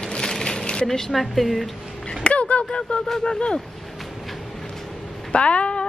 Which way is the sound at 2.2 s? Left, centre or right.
Left.